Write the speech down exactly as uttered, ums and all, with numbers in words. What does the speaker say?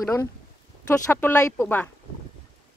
Doon? So, sa tulay po ba?